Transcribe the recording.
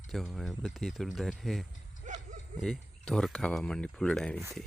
જો હવે બધી તુરદાર છે એ ધોરકાવા માંડી ફૂલડાવીથી.